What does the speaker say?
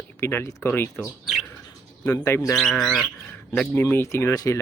Pinalit ko rito. Noong time na nagmi-mating na sila.